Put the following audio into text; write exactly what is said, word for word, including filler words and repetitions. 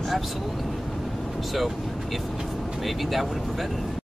Absolutely. So if maybe that would have prevented it.